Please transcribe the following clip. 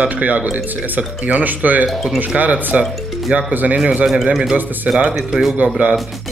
Tačka jagodice. E sad, i ono što je kod muškaraca jako zanimljivo u zadnje vreme i dosta se radi, to je ugao brade.